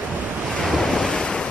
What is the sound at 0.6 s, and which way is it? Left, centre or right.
Waves, centre.